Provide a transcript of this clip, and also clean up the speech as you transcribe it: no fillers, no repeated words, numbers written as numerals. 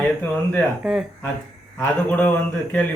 எடுத்து வந்து அது கூட வந்து கேள்வி.